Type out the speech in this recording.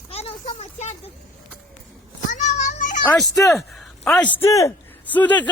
Ben olsam açardım. Ana vallahi. Açtı. Açtı. Sude.